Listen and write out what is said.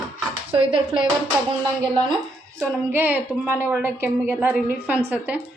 So ಇದರ flavour ತಗೊಂಡಂಗೆಲ್ಲನೂ so ನಮಗೆ ತುಂಬಾ ಒಳ್ಳೆ ಕೆಮ್ಮಿಗೆಲ್ಲ ರಿಲೀಫ್ ಅನಿಸುತ್ತೆ.